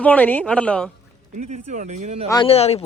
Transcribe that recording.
പോണോ ഇനി? വേണ്ടല്ലോ. ഇനി തിരിച്ചു പോകണ്ട, ഇങ്ങനെ. ആ, അങ്ങനെ ഇറങ്ങി.